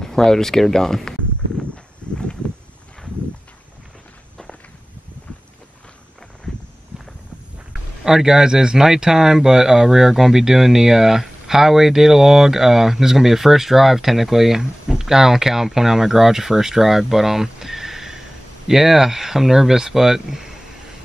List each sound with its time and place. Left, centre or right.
0.0 s speech: centre
2.0 s horse: left
7.7 s speech: centre